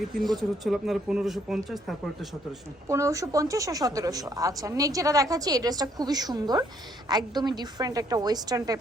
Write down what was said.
3 বছর হচ্ছে আপনার 1550, তারপর একটা 1700। 1550 আর 1700। আচ্ছা, নেক্সট যেটা দেখাচ্ছি, এই ড্রেসটা খুবই সুন্দর, একদমই ডিফারেন্ট একটা ওয়েস্টার্ন টাইপ।